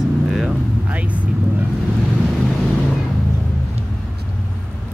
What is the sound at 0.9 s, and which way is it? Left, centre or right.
Speech, centre.